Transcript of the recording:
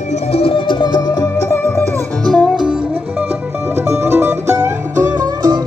(no speech)